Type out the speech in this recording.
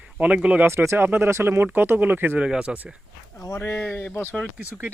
অনেকগুলো গাছ রয়েছে। আপনাদের আসলে মোট কতগুলো খেজুরের গাছ আছে? আমার এবছর কিছু কেটে।